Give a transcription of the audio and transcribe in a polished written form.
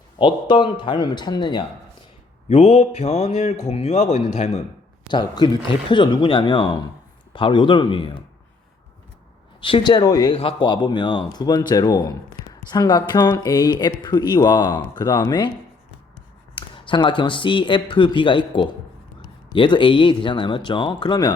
어떤 닮음을 찾느냐? 요 변을 공유하고 있는 닮음. 자, 그 대표적 누구냐면 바로 요 닮음이에요. 실제로 얘 갖고 와보면 두 번째로 삼각형 AFE와 그 다음에 삼각형 CFB가 있고 얘도 AA 되잖아요. 맞죠? 그러면